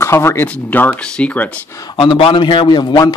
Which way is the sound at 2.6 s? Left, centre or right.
Left.